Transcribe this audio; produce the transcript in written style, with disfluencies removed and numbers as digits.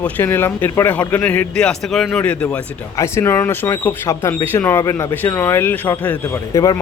বসিয়ে নিলাম। এরপরে হটগানের হেড দিয়ে আস্তে করে নড়িয়ে দেবো আইসিটা। আইসি নড়ানোর সময় খুব সাবধান, বেশি নড়াবেন না, বেশি নড়াইলে শর্ট হয়ে যেতে পারে। এবার